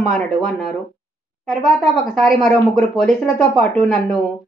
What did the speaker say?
మానడు అన్నారు. తర్వాత ఒకసారి మరో ముగ్గురు పోలీసులతో పాటు నన్ను